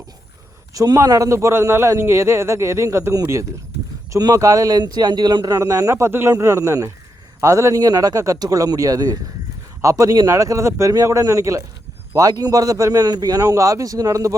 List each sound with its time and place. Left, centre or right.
0.7 s a man's voice: right
4.2 s speech: right
4.8 s a man's voice: right
5.5 s a man's voice: right